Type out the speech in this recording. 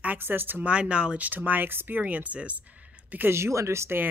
Access to my knowledge, to my experiences, because you understand.